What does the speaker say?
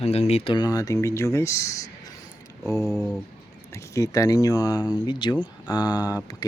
Hanggang dito lang ating video, guys. O nakikita ninyo ang video,